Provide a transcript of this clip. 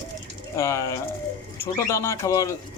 ছোট দানা খাবার।